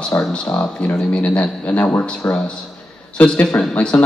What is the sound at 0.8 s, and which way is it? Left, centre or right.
Speech, centre.